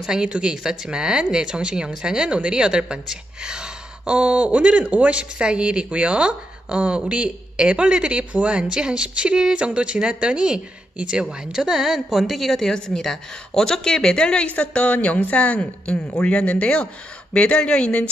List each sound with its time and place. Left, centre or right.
0.0 s a woman's voice: centre